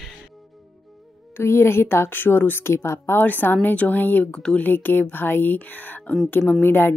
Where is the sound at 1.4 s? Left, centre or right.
Left.